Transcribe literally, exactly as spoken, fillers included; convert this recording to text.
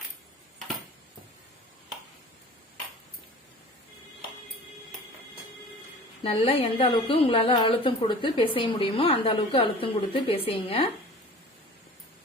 நல்லா எந்த அளவுக்கு உங்களால் அழுத்தம் கொடுத்து பிசைய முடியுமோ அந்த அளவுக்கு அழுத்தம் கொடுத்து பிசையுங்க.